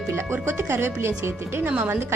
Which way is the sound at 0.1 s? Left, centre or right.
Right.